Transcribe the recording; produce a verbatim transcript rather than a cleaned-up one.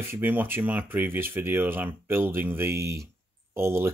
If you've been watching my previous videos, I'm building the all the little